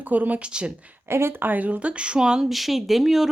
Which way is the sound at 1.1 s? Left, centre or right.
Right.